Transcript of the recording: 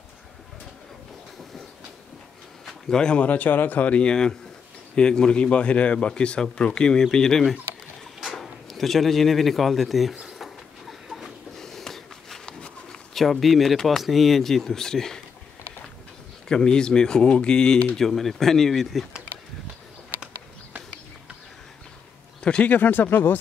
गाय हमारा चारा खा रही हैं, एक मुर्गी बाहर है, बाकी सब रोकी हुई हैं पिंजरे में। तो चलें जी इन्हें भी निकाल देते हैं। चाबी मेरे पास नहीं है जी, दूसरे कमीज़ में होगी जो मैंने पहनी हुई थी। तो ठीक है फ्रेंड्स, अपना बहुत।